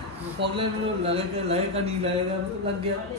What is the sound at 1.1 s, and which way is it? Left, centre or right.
A man's voice, centre.